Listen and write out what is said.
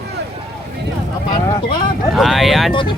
Ayan.